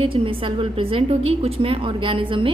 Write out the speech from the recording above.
जिनमें cell wall present होगी, कुछ में ऑर्गेनिज्म में।